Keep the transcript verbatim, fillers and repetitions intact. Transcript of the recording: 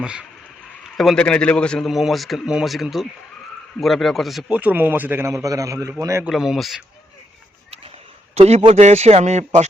এবং দেখেন এই যে লেবু গাছে কিন্তু মৌমাছি মৌমাছি কিন্তু ঘোরাফেরা করতেছে, প্রচুর মৌমাছি দেখেন আমার বাগানে আলহামদুলিল্লাহ অনেকগুলো মৌমাছি। তো এই পর্যায়ে এসে আমি পাঁচ।